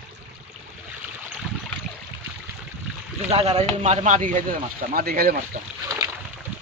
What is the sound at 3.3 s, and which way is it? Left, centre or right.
Speech, right.